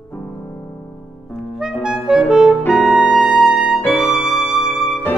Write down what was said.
(no speech)